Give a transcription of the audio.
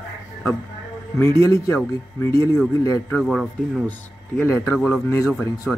अब मीडियली क्या होगी, मीडियली होगी lateral wall of the nose, ठीक है, lateral wall of nasopharynx, sorry.